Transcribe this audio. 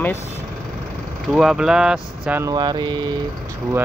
Kamis 12 Januari.